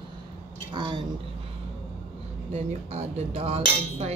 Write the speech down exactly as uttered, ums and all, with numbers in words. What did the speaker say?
And then you add the dal inside.